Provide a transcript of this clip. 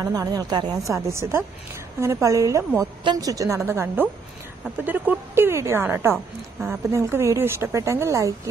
ആണെന്നാണ് ഞങ്ങൾക്ക് അറിയാൻ സാധിച്ചത്. അങ്ങനെ പള്ളിയിൽ മൊത്തം ചുറ്റി നടന്ന് കണ്ടു. അപ്പോൾ ഇതൊരു കുട്ടി വീഡിയോ ആണ് കേട്ടോ. അപ്പോൾ നിങ്ങൾക്ക് വീഡിയോ ഇഷ്ടപ്പെട്ടെങ്കിൽ ലൈക്ക്.